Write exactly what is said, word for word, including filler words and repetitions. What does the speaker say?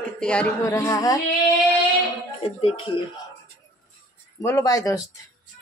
की तैयारी हो रहा है, ये देखिए। बोलो बाय दोस्त।